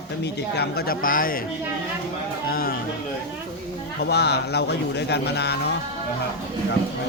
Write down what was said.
ถ้ามีกิจกรรมก็จะไป เพราะว่าเราก็อยู่ด้วยกันมานานเนาะ ครับ